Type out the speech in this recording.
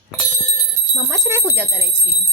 मम्माची नाही पूजा करायची.